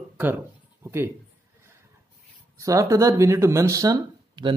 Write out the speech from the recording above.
curve. Okay, so after that we need to mention the